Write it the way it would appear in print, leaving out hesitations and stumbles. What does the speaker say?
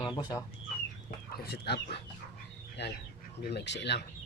Mga boss, oh. Yung set up. Yan, hindi maiksi lang.